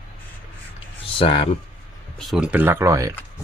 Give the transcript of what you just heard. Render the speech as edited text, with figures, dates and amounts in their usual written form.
3 0เป็นหลักร้อย